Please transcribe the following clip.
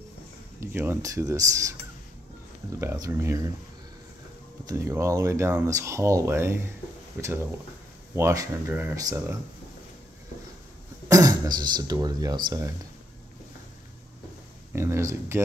You go into this, there's a bathroom here, but then you go all the way down this hallway, which has a washer and dryer set up. That's just a door to the outside. And there's a guest.